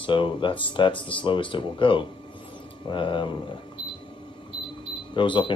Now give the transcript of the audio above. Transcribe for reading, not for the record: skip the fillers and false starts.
So that's the slowest it will go. Goes up in